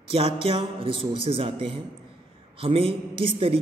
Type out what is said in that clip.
क्या क्या रिसोर्सेज आते हैं, हमें किस तरीके।